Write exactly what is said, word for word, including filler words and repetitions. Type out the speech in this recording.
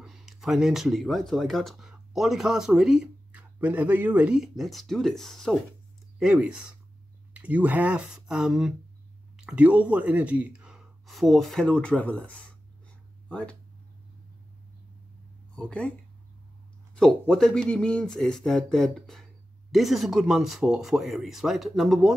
financially, right? So I got all the cards ready. Whenever you're ready, let's do this. So, Aries, you have um, the overall energy for fellow travelers, right? Okay. So what that really means is that, that this is a good month for, for Aries, right? Number one,